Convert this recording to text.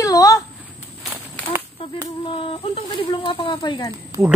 Loh. Astagfirullah. Untung tadi belum ngapa-ngapain kan. Udah.